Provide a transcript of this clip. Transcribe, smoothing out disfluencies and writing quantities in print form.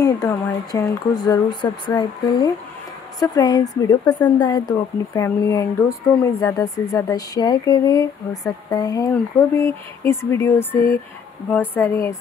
हैं तो हमारे चैनल को ज़रूर सब्सक्राइब कर लें। So friends, video पसंद आए तो अपनी फैमिली एंड दोस्तों में ज़्यादा से ज़्यादा शेयर करें। हो सकता है उनको भी इस वीडियो से बहुत सारे।